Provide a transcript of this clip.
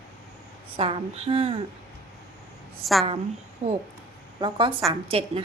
35 36 แล้วก็ 37นะ